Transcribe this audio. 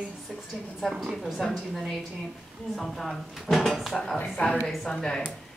16th and 17th or 17th and 18th, sometime, Saturday, Sunday.